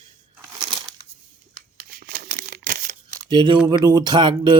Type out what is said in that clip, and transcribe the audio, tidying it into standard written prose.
เดี๋ยวมาดูทางเดิน